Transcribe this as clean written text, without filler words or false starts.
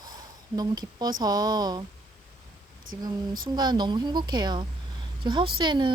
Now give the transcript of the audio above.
너무 기뻐서 지금 순간 너무 행복해요. 지금 하우스에는.